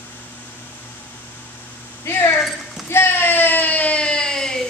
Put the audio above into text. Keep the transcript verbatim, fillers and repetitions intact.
Here. Yay!